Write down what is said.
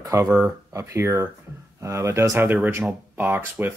Cover up here, but it does have the original box with